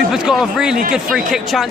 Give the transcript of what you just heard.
Cooper's got a really good free kick chance.